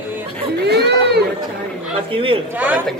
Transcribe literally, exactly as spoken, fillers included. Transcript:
Mas Kiwil.